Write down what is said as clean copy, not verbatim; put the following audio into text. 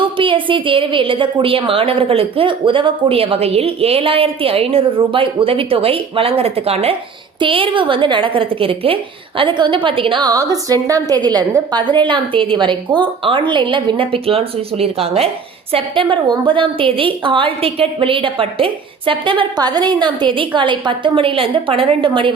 UPSC தேர்வு எழுதக்கூடிய மாணவர்களுக்கு உதவக்கூடிய வகையில் 7500 ரூபாய் உதவித்தொகை வழங்குறதுக்கான தேர்வு வந்து நடக்கிறதுக்கு இருக்கு. அதுக்கு வந்து பார்த்தீங்கன்னா ஆகஸ்ட் 2ஆம் தேதியிலிருந்து 17ஆம் தேதி வரைக்கும் ஆன்லைன்ல விண்ணப்பிக்கலாம்னு சொல்லியிருக்காங்க. செப்டம்பர் 9ஆம் தேதி ஹால் டிக்கெட் வெளியிடப்பட்டு செப்டம்பர் 15ஆம் தேதி காலை 10 மணிலேருந்து 12 மணி.